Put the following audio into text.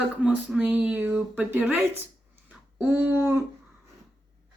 Лакмусний папірець у.